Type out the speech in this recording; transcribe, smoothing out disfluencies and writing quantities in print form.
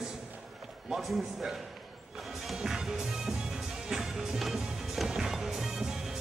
Marching step.